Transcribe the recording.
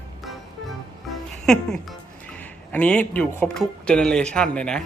อันนี้อยู่ครบทุก generation เลยนะ